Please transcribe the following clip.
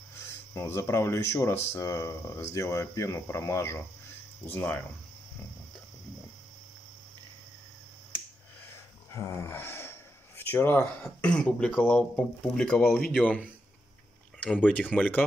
Вот, заправлю еще раз, сделаю пену, промажу, узнаю. Вот. Вчера публиковал видео об этих мальках.